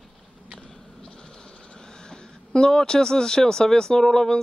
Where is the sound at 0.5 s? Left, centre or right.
Centre.